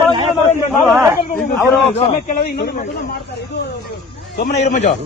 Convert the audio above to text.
ಅವರು ಕ್ಷಮೆ ಕೇಳೋದು ಇನ್ನೊಂದು ಮತ್ತೊಂದು ಮಾಡ್ತಾರೆ. ಇದು ಸುಮ್ಮನೆ ಇರು ಮಂಜು.